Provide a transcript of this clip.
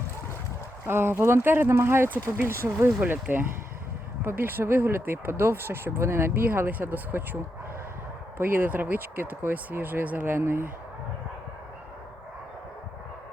Волонтери намагаються побільше вигуляти. Побільше вигуляти і подовше, щоб вони набігалися досхочу. Поїли травички такої свіжої зеленої.